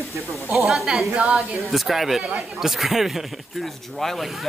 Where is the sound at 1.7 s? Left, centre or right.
Centre.